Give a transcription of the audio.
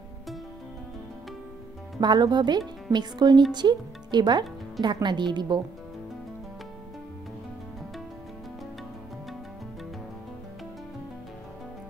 ভালোভাবে মিক্স করে নিচ্ছি। এবার ঢাকনা দিয়ে দিব।